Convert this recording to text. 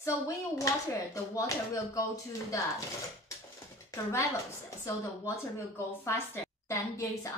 So when you water, the water will go to the gravels, so the water will go faster. Then there is